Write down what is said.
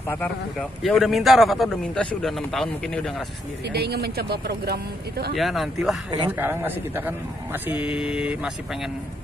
Rafathar udah. Ya udah minta, Rafathar udah minta sih udah 6 tahun, mungkin dia udah ngerasa sendiri. Tidak ingin mencoba program itu ah? Ya nantilah, yang sekarang masih kita kan masih pengen.